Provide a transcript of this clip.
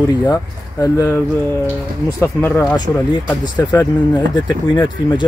المستثمر عاشور علي قد استفاد من عدة تكوينات في مجال.